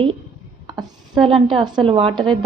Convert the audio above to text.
అస్సలు అంటే అస్సలు వాటరే.